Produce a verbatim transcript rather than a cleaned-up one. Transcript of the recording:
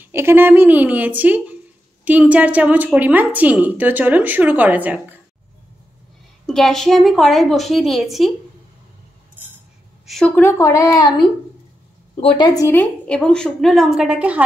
এখানে আমি নিয়ে নিয়েছি তিন চার চামচ পরিমাণ চিনি। তো চলুন শুরু করা যাক। গ্যাসে আমি কড়াই বসিয়ে দিয়েছি। শুকনো কড়াইয়ে আমি গোটা জিরে এবং শুকনো লঙ্কাটাকে।